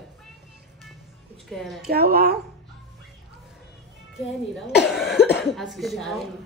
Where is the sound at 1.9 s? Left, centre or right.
Right.